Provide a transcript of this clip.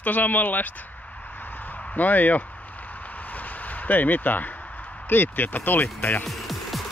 Samanlaista. No ei oo. Ei mitään. Kiitti, että tulitte ja.